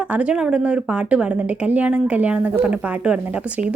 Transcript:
അർജുൻ അവിടെ നിന്ന് ഒരു പാട്ട് പാടുന്നുണ്ട്, കല്യാണം കല്യാണം എന്നൊക്കെ പറഞ്ഞ് പാട്ട് പാടുന്നുണ്ട്. അപ്പോൾ ശ്രീതു